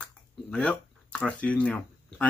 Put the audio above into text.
Yep, I see it now. I